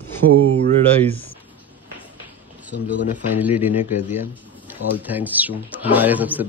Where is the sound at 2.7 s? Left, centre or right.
Left.